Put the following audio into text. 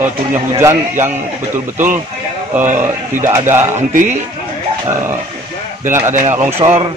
Turunnya hujan yang betul-betul tidak ada henti, dengan adanya longsor.